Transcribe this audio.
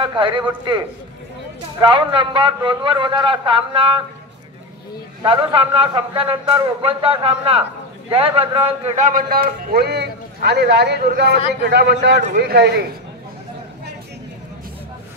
खैरीबुट्टी. Ground number 2 वर होणारा सामना, चालू सामना संपल्यानंतर ओपनचा सामना जय बजरंग क्रीडा मंडळ कोळी आणि राणी दुर्गावती क्रीडा मंडळ रुई खैरी.